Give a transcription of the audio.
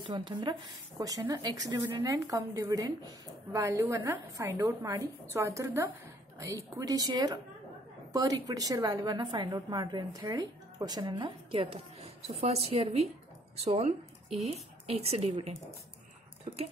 ಅಂತಂದ್ರೆ question ex dividend and cum dividend ವ್ಯಾಲ್ಯೂವನ್ನು find out ಮಾಡಿ, ಸೊ ಅದ್ರದ್ದು equity share per equity share ವ್ಯಾಲ್ಯೂವನ್ನು ಫೈಂಡ್ ಔಟ್ ಮಾಡಿರಿ ಅಂತ ಹೇಳಿ ಕ್ವಶನನ್ನು ಕೇಳ್ತಾರೆ. So first here we solve A ex dividend, okay.